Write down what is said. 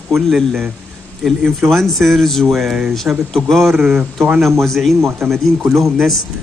كل ال influencers وشباب التجار بتوعنا، موزعين معتمدين، كلهم ناس.